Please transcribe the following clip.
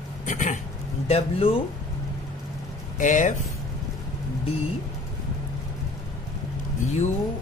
W F D U।